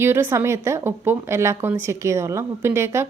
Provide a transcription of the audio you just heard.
ഈ ഒരു സമയത്ത് ഉപ്പും എല്ലാവർക്കും ഒന്ന് ചെക്ക് ചെയ്തോളാം. ഉപ്പിന്റെയൊക്കെ